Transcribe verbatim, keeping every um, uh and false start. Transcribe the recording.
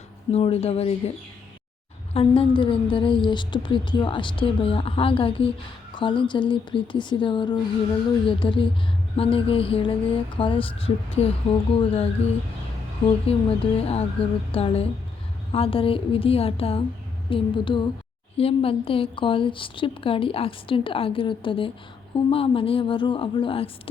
ನೋಡಿದವರಿಗೆ. ಅಣ್ಣಂದಿರೆಂದರೆ ಎಷ್ಟು ಪ್ರೀತಿಯೋ ಅಷ್ಟೇ ಭಯ. ಹಾಗಾಗಿ ಕಾಲೇಜಲ್ಲಿ ಪ್ರೀತಿಸಿದವರು ಹೇಳಲು ಹೆದರಿ ಮನೆಗೆ ಹೇಳದೆಯೇ ಕಾಲೇಜ್ ಟ್ರಿಪ್ಗೆ ಹೋಗುವುದಾಗಿ ಹೋಗಿ ಮದುವೆ ಆಗಿರುತ್ತಾಳೆ. ಆದರೆ ವಿಧಿಯಾಟ ಎಂಬುದು. ಎಂಬಂತೆ ಕಾಲೇಜ್ ಟ್ರಿಪ್ ಗಾಡಿ ಆಕ್ಸಿಡೆಂಟ್ ಆಗಿರುತ್ತದೆ. ಉಮಾ ಮನೆಯವರು ಅವಳು ಆಕ್ಸಿಡೆಂಟ್.